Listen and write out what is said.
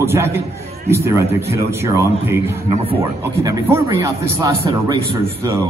Jacket. You stay right there, kiddo. Chair on pig number 4. Okay, now before we bring out this last set of racers, though,